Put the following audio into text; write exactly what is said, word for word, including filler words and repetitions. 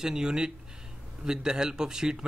Unit with the help of sheet.